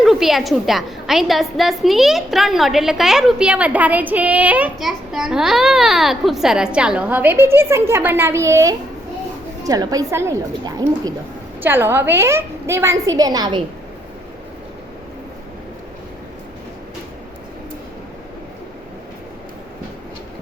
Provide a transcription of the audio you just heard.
રૂપિયા છૂટા. અહીં 10 10ની ત્રણ નોટ, એટલે કયા રૂપિયા વધારે છે? 50 3. હા, ખૂબ સરસ. ચાલો, હવે બીજી સંખ્યા બનાવીએ. ચલો, પૈસા લઈ લો બેટા, અહીં મૂકી દો. ચાલો, હવે દેવાંશી બેન આવે.